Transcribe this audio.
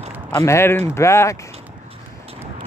I'm heading back.